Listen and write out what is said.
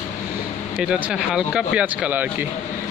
এটা হচ্ছে হালকা পেঁয়াজ কালার আর কি।